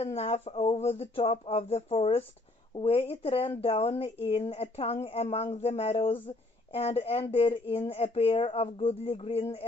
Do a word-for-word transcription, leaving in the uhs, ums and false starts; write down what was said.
Enough over the top of the forest, where it ran down in a tongue among the meadows and ended in a pair of goodly green.